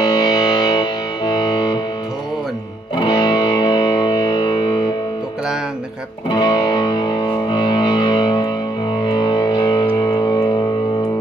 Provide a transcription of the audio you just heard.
โทน ตัวกลางนะครับ